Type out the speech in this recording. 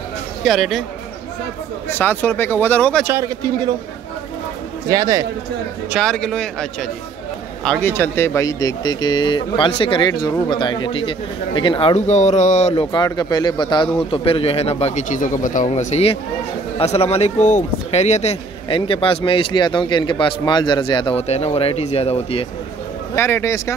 क्या रेट है? 700 रुपये का। वज़न होगा 4 के 3 किलो ज़्यादा है, 4 किलो है। अच्छा जी, आगे चलते भाई, देखते कि फालसे का रेट ज़रूर बताएंगे, ठीक है, लेकिन आड़ू का और लोकाट का पहले बता दूँ तो फिर जो है ना बाकी चीज़ों का बताऊँगा, सही है। अस्सलाम वालेकुम, खैरियत है। इनके पास मैं इसलिए आता हूँ कि इनके पास माल ज़रा ज़्यादा होता है ना, वैरायटी ज़्यादा होती है। क्या रेट है इसका?